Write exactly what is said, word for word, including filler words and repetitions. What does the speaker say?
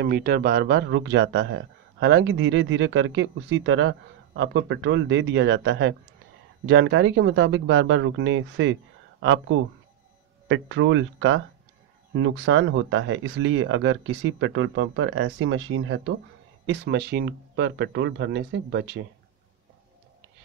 Metre बार बार रुक जाता है। हालांकि धीरे धीरे करके उसी तरह आपको पेट्रोल दे दिया जाता है। जानकारी के मुताबिक बार बार रुकने से आपको पेट्रोल का नुकसान होता है, इसलिए अगर किसी पेट्रोल पंप पर ऐसी मशीन है तो इस मशीन पर पेट्रोल भरने से बचें।